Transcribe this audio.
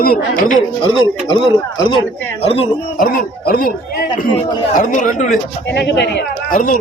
600 600 600 600 600 600 600 600 രണ്ട് വിളി. 600.